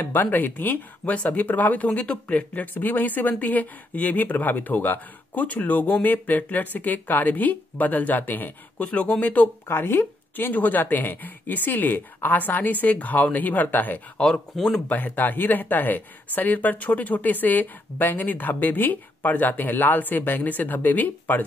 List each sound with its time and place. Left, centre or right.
0.0 s speech: left
8.8 s speech: left
9.7 s speech: left
14.2 s speech: centre
14.9 s speech: left